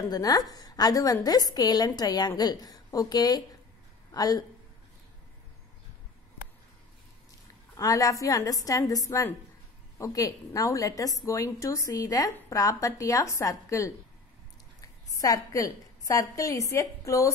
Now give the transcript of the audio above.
இருந்ததுன்னா அது வந்து scalene triangle. Okay, all of you understand this one? Okay, now let us going to see the property of circle. Circle is a closed.